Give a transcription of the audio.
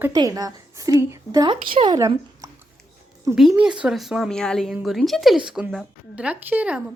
ఒకటైన శ్రీ ద్రాక్షారామం భీమేశ్వర స్వామి ఆలయం గురించి తెలుసుకుందాం. ద్రాక్షారామం.